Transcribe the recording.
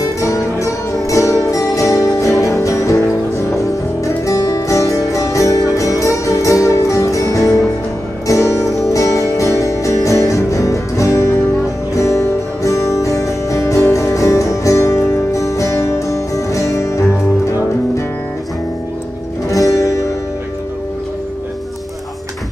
(no speech)